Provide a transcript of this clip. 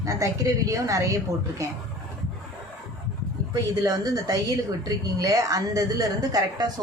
நான் தைக்கிற வீடியோ நிறைய போட்டிருக்கேன். இப்போ இதில் வந்து இந்த தையலுக்கு விட்டுருக்கீங்களே, அந்த இதுலேருந்து கரெக்டாக.